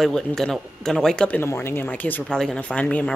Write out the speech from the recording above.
Wasn't gonna wake up in the morning, and my kids were probably gonna find me in my